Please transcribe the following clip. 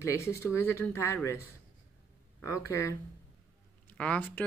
Places to visit in Paris. Okay. After.